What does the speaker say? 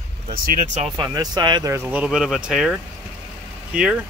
The seat itself on this side, there's a little bit of a tear here.